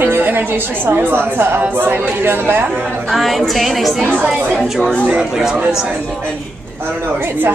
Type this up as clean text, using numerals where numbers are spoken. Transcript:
Can you introduce yourselves and say what you do in the band? I'm Tay, nice to meet you. I'm Jordan, I play guitar and sing. Great, so